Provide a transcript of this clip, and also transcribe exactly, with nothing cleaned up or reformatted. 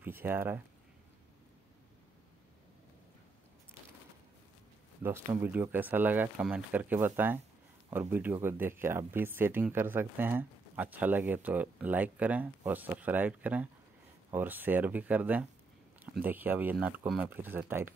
पीछे आ रहा है। दोस्तों वीडियो कैसा लगा कमेंट करके बताएं और वीडियो को देख के आप भी सेटिंग कर सकते हैं। अच्छा लगे तो लाइक करें और सब्सक्राइब करें और शेयर भी कर दें। देखिए अब ये नट को मैं फिर से टाइट।